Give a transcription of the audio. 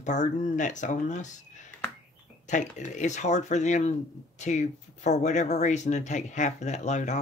Burden that's on us. It's hard for them to, for whatever reason, to take half of that load off.